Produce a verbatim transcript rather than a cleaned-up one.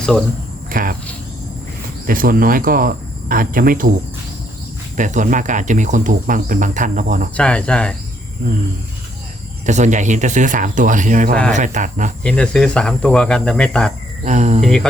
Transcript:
สน ครับ แต่ส่วนน้อยก็อาจจะไม่ถูก แต่ส่วนมากก็อาจจะมีคนถูกบ้างเป็นบางท่านนะพ่อเนาะ ใช่ใช่ อืม แต่ส่วนใหญ่เห็นจะซื้อสามตัวเลยใช่ไหมพ่อ ใช่ ไม่ค่อยตัดเนาะ เห็นจะซื้อสามตัวกันแต่ไม่ตัด อ่า ทีนี้เขา